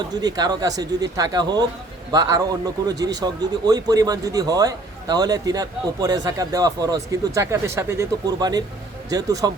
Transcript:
যদি কারো কাছে যদি টাকা হোক বা আরও অন্য কোনো জিনিস হোক, যদি ওই পরিমাণ যদি হয় তাহলে তিনার উপরে জাকাত দেওয়া ফরজ। কিন্তু জাকাতের সাথে যেহেতু কোরবানির যেহেতু।